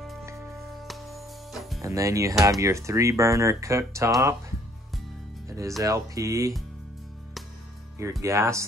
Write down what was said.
And then you have your 3-burner cooktop that is LP, your gas